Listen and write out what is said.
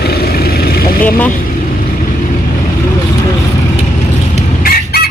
Pagมา.